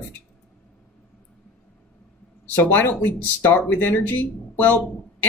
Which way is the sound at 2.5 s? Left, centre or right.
Left.